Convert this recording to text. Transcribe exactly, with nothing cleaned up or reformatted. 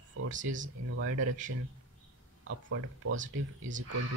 Forces in y direction upward positive is equal to.